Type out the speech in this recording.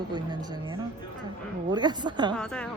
있는 중이라 잘 모르겠어요. 맞아요.